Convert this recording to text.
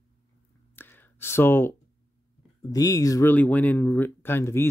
So these really went in kind of easy.